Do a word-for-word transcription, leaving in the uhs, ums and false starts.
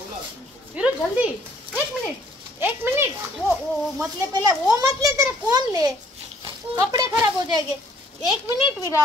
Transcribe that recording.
वीरू जल्दी, एक मिनट एक मिनट, वो वो वो मत ले पहले, वो मत ले, तेरे कौन ले, कपड़े खराब हो जाएंगे। एक मिनट वीरा।